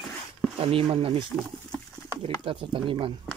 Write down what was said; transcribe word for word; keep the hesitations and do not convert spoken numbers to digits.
Taniman na mismo. Direkta sa taniman.